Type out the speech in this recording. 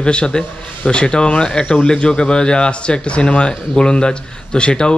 এর সাথে, তো সেটাও আমার একটা উল্লেখযোগ্য ব্যাপার যে আসছে একটা সিনেমা গোলন্দাজ, তো সেটাও।